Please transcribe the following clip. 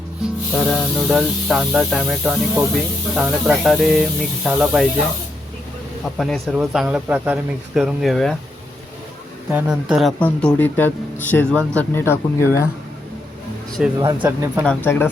तर नूडल्स, कांदा, टॅमॅटो आणि कोबी चांगल्या प्रकारे मिक्स झाला पाहिजे. आपण हे सर्व चांगल्या प्रकारे मिक्स करून घेऊया. त्यानंतर आपण थोडी त्यात शेजवान चटणी टाकून घेऊया. शेजवान चटणी पण आमच्याकडे.